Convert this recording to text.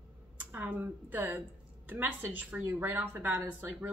The message for you right off the bat is like